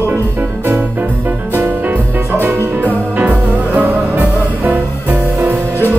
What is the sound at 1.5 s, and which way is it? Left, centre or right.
Music, right.